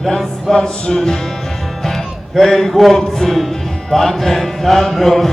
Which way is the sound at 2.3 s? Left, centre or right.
Centre.